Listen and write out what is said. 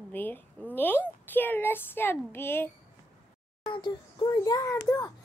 Nem queira saber. Cuidado, cuidado!